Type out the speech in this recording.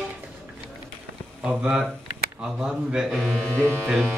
Av varm ved til.